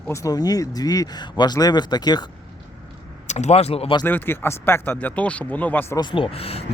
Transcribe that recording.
Основні два важливих таких аспекта для того, щоб воно у вас росло.